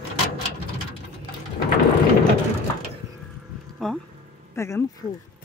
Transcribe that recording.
Ó, pegando fogo.